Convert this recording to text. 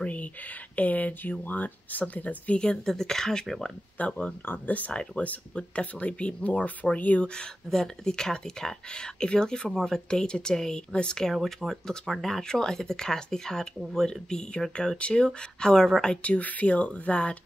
Free and you want something that's vegan, then the cashmere one, that one on this side, would definitely be more for you than the Cathy Cat. If you're looking for more of a day-to-day mascara which looks more natural, I think the Cathy Cat would be your go-to. However, I do feel that